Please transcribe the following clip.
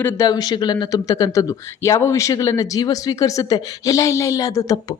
ವಿರುದ್ಧ ವಿಷಯಗಳನ್ನು ತುಂಬತಕ್ಕಂಥದ್ದು. ಯಾವ ವಿಷಯಗಳನ್ನು ಜೀವ ಸ್ವೀಕರಿಸುತ್ತೆ, ಇಲ್ಲ ಇಲ್ಲ ಇಲ್ಲ ಅದು ತಪ್ಪು.